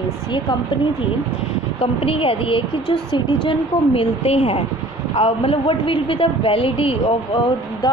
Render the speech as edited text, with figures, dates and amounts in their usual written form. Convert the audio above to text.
ये कंपनी थी, कंपनी कहती है कि जो सिटीजन को मिलते हैं, मतलब what will be the validity of the।